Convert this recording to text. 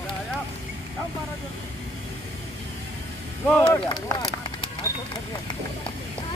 बढ़िया।